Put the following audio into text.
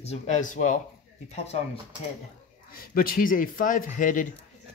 As well. He pops on his head. But he's a five-headed.